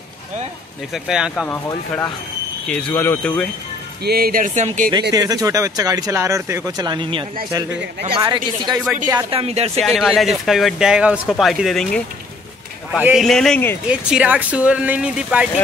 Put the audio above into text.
देख सकते हैं यहाँ का माहौल थोड़ा कैजुअल होते हुए। ये इधर से हम केक देख, तेरे से छोटा बच्चा गाड़ी चला रहा है और तेरे को चलानी नहीं आती। चल हमारे किसी का भी बर्थडे आता है हम इधर से आने वाला है, जिसका भी बर्थडे आएगा उसको पार्टी दे देंगे, पार्टी ले लेंगे। ये चिराग सुअर नहीं दी पार्टी।